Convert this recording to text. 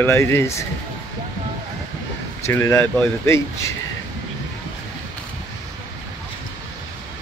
Ladies chilling out by the beach.